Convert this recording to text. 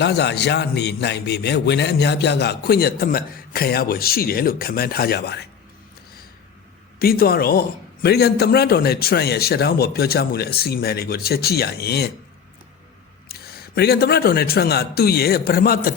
လစာရနေနိုင်ပေမဲ့ဝန်ထမ်းအများပြားကခွင့်ရက်သတ်မှတ်ခံရဖွယ်ရှိတယ်လို့ခန့်မှန်းထားကြပါတယ်။ပြီးတော့အမေရိကန်သမ္မတဒေါ်နယ်ထရန့်ရဲ့ shutdown ပေါ်ပြောကြားမှုနဲ့အစီအမံတွေကိုတစ်ချက်ကြည့်ရရင်အမေရိကန်သမ္မတဒေါ်နယ်ထရန့်ကသူ့ရဲ့ပထမသက်